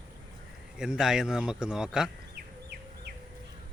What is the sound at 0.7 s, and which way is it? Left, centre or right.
Speech, centre.